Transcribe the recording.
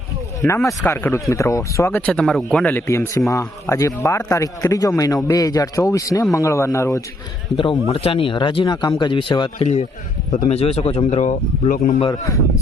નમસ્કાર ખેડૂત મિત્રો, સ્વાગત છે તમારું ગોંડલ એપીએમસીમાં. આજે 12 તારીખ, ત્રીજો મહિનો 2024ને મંગળવારના રોજ મિત્રો, મરચાની હરાજીના કામકાજ વિશે વાત કરીએ તો તમે જોઈ શકો છો મિત્રો, બ્લોક નંબર.